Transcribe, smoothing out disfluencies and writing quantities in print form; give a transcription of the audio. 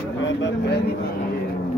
Papel e dinheiro.